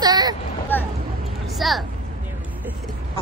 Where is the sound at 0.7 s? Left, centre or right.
Centre.